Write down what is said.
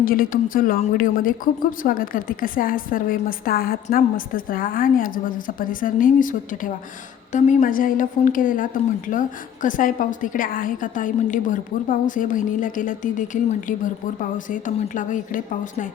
अंजली तुमचं लाँग व्हिडिओमध्ये खूप खूप स्वागत करते. कसे आहात सर्व? मस्त आहात ना? मस्तच राहा आणि आजूबाजूचा परिसर नेहमी स्वच्छ ठेवा. तर मी माझ्या आईला फोन केलेला, तर म्हटलं कसा आहे पाऊस तिकडे आहे का? तर आई म्हटली भरपूर पाऊस आहे. बहिणीला केला, ती देखील म्हटली भरपूर पाऊस आहे. तर म्हटलं अगं इकडे पाऊस नाही.